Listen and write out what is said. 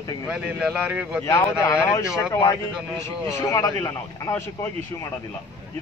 ಆಮೇಲೆ ಇಲ್ಲೆಲ್ಲರಿಗೂ ಗೊತ್ತಿದೆ ಯಾವುದೇ ನಾವು ಯಾವ ರೀತಿ work ಅನಾವಶ್ಯಕವಾಗಿ ಮಾಡ್ತಿದ್ವಿ ಅನ್ನೋದು. ಇಶ್ಯೂ ಮಾಡೋದಿಲ್ಲ ನಾವು, ಅನಾವಶ್ಯಕವಾಗಿ ಇಶ್ಯೂ ಮಾಡೋದಿಲ್ಲ.